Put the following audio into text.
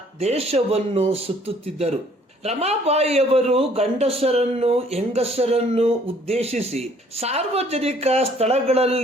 ದೇಶವನ್ನು ಸುತ್ತುತ್ತಿದ್ದರು. ರಮಾಬಾಯಿಯವರು ಗಂಡಸರನ್ನು ಹೆಂಗಸರನ್ನು ಉದ್ದೇಶಿಸಿ ಸಾರ್ವಜನಿಕ ಸ್ಥಳಗಳಲ್ಲಿ.